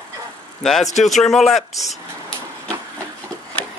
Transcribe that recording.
No, it's still 3 more laps.